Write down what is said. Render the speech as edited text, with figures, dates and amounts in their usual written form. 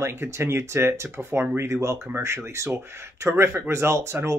And continued to perform really well commercially. So terrific results. I know